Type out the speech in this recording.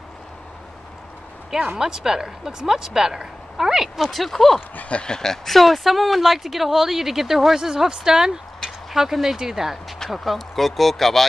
Yeah, much better. Looks much better. All right, well, too cool. So if someone would like to get a hold of you to get their horse's hoofs done, how can they do that, Coco? Coco.